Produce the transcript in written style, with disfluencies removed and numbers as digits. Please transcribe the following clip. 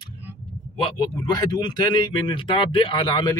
والواحد يقوم تاني من التعب ده على عملية.